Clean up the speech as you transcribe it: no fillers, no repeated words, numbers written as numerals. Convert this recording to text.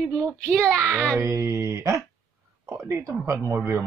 Mobilan. Woi, kok di tempat mobil?